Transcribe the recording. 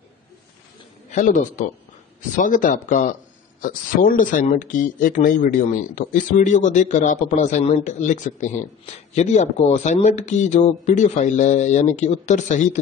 Hello दोस्तों, स्वागत है आपका सोल्ड असाइनमेंट की एक नई वीडियो में। तो इस वीडियो को देखकर आप अपना असाइनमेंट लिख सकते हैं। यदि आपको असाइनमेंट की जो पीडीएफ फाइल है यानी कि उत्तर सहित।